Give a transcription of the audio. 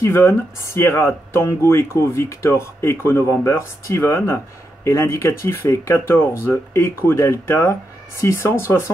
Steven, Sierra Tango Echo Victor Echo November, Steven, et l'indicatif est 14 Echo Delta 660.